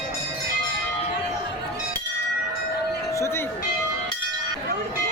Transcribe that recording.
Shruti.